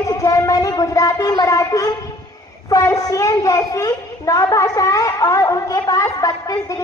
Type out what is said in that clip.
Germany, Gujarati, Marathi, Persian जैसी 9 भाषाएं और उनके पास 32 डिग्री।